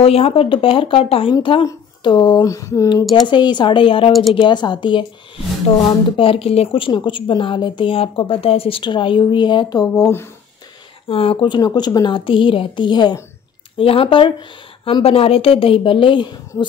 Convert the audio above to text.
यहाँ पर दोपहर का टाइम था, तो जैसे ही 11:30 बजे गैस आती है तो हम दोपहर के लिए कुछ ना कुछ बना लेते हैं। आपको पता है सिस्टर आई हुई है तो वो कुछ ना कुछ बनाती ही रहती है। यहाँ पर हम बना रहे थे दही बल्ले।